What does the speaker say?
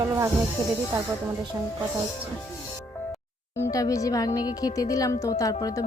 চলো ভাগ্নে খেতে দিই, তারপর তোমাদের সঙ্গে কথা হচ্ছে। ডিমটা ভেজে ভাগ্নেকে খেতে দিলাম, তো তারপরে তো।